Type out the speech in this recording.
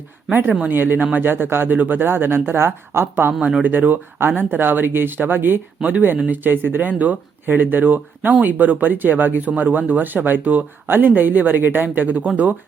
ಮ್ಯಾಟ್ರಿಮೋನಿಯಲ್ಲಿ ನಮ್ಮ ಜಾತಕ ಅದಲು ಬದಲಾದ ನಂತರ ಅಪ್ಪ ಅಮ್ಮ ನೋಡಿದರು. ಆ ನಂತರ ಅವರಿಗೆ ಇಷ್ಟವಾಗಿ ಮದುವೆಯನ್ನು ನಿಶ್ಚಯಿಸಿದರು ಎಂದು ಹೇಳಿದ್ದರು. ನಾವು ಇಬ್ಬರು ಪರಿಚಯವಾಗಿ ಸುಮಾರು ಒಂದು ವರ್ಷವಾಯಿತು. ಅಲ್ಲಿಂದ ಇಲ್ಲಿವರೆಗೆ ಟೈಮ್ ತೆಗೆದುಕೊಂಡು.